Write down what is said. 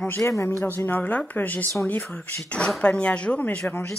Elle m'a mis dans une enveloppe. J'ai son livre que j'ai toujours pas mis à jour, mais je vais ranger.